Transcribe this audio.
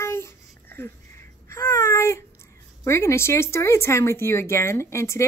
Hi. Hi. We're going to share story time with you again, and today